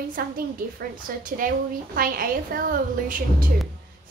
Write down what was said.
Something different, so today we'll be playing AFL Evolution 2.